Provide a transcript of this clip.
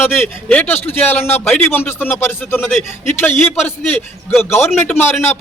ఏ టెస్టులు చేయాలన్నా బయటికి పంపిస్తున్న పరిస్థితి ఉన్నది. ఇట్లా ఈ పరిస్థితి గవర్నమెంట్ మారినా.